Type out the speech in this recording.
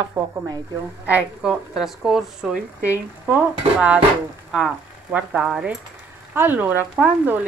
A fuoco medio. Ecco, trascorso il tempo vado a guardare. Allora, quando le